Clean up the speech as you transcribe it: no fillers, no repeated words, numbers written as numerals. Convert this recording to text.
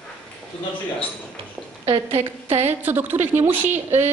To znaczy jak? Te, co do których nie musi.